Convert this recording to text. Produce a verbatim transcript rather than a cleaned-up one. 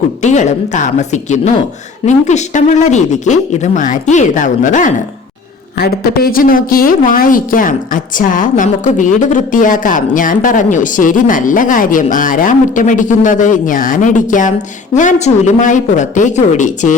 കുട്ടികളും താമസിക്കുന്നു. നിങ്ങൾക്ക് ഇഷ്ടമുള്ള രീതിക്ക് ഇത് മാറ്റി എഴുതാവുന്നതാണ്. അടുത്ത പേജ് നോക്കിയേ, വായിക്കാം. അച്ഛാ, നമുക്ക് വീട് വൃത്തിയാക്കാം. ഞാൻ പറഞ്ഞു. ശരി, നല്ല കാര്യം. ആരാ മുറ്റമടിക്കുന്നത്? ഞാനടിക്കാം. ഞാൻ ചൂലുമായി പുറത്തേക്കോടി.